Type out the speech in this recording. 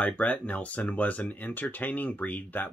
By Brett Nelson was an entertaining read that